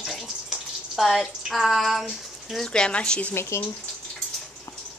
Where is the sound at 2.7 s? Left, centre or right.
Centre.